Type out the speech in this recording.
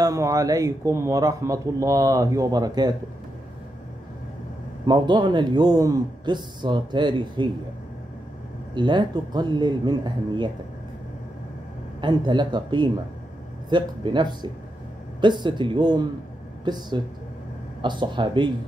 عليكم ورحمة الله وبركاته. موضوعنا اليوم قصة تاريخية لا تقلل من أهميتك، أنت لك قيمة، ثق بنفسك. قصة اليوم قصة الصحابي.